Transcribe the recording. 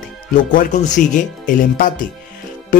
lo cual consigue el empate.